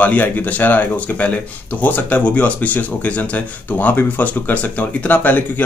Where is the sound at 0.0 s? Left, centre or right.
Centre.